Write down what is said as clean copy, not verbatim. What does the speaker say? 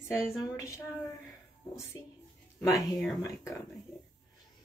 Says I'm going to shower. We'll see. My hair, oh my god, my hair.